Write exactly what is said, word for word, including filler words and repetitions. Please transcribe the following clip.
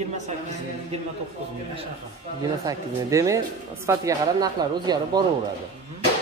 Yigirma sakkiz ming, yigirma to'qqiz ming, shunaqa. Yigirma sakkiz ming. Demak, sifatiga qarab narxlar o'zgarib boraveradi.